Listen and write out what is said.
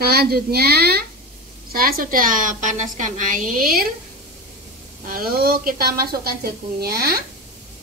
Selanjutnya saya sudah panaskan air, lalu kita masukkan jagungnya.